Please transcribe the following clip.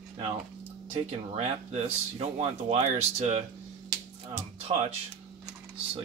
Now, take and wrap this. You don't want the wires to touch, so